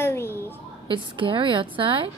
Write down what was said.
It's scary outside?